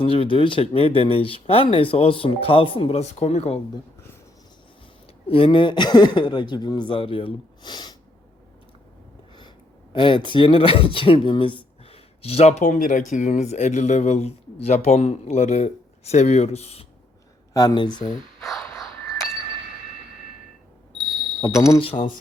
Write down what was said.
Videoyu çekmeyi deneyişim. Her neyse olsun, kalsın, burası komik oldu. Yeni rakibimizi arayalım. Evet, yeni rakibimiz Japon bir rakibimiz, 50 level. Japonları seviyoruz. Her neyse. Adamın şansı.